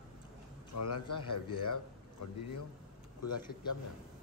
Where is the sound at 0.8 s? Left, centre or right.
Left.